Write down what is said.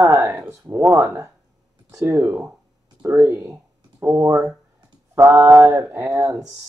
Times. 1, 2, 3, 4, 5, and